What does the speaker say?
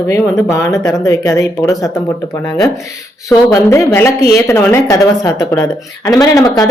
வந்து பானை திறந்து வைக்காத, இப்போ கூட சத்தம் போட்டு போனாங்க. ஸோ வந்து விளக்கு ஏற்றின உடனே கதவை சாத்தக்கூடாது. அந்த மாதிரி நம்ம.